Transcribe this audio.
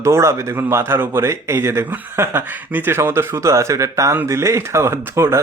দৌড়াবে দেখুন মাথার উপরে, এই যে দেখুন নিচে সমস্ত সুতো আছে, ওটা টান দিলে এটা আবার দৌড়া।